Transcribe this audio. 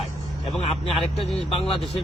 এবং আপনি আরেকটা জিনিস, বাংলাদেশের।